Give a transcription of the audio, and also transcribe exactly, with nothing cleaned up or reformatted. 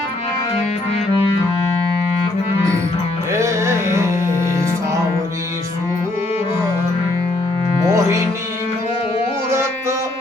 હે સાવરી સુરત મોહિની મૂરત.